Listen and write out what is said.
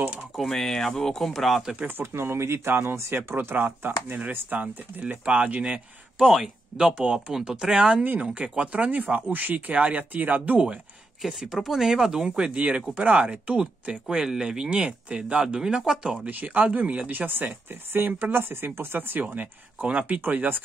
Come avevo comprato, e per fortuna l'umidità non si è protratta nel restante delle pagine. Poi, dopo appunto 3 anni, nonché 4 anni fa, uscì Che aria tira 2, che si proponeva dunque di recuperare tutte quelle vignette dal 2014 al 2017, sempre la stessa impostazione, con una piccola didascalia.